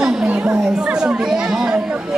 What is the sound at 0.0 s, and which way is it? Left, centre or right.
Chatter, centre.